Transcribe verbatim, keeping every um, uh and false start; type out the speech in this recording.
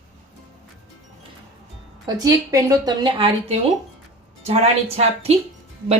હજી એક પેંડો તમને આ રીતે હું ઝાડાની છાપથી.